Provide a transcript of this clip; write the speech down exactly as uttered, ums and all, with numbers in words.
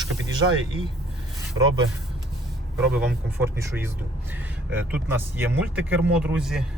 Під'їжджає і робить, робить вам комфортнішу їзду. Е, Тут у нас є мультикермо, друзі.